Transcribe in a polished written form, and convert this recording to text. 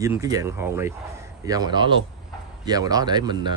Dinh cái dàn hồ này ra ngoài đó luôn, ra ngoài đó để mình.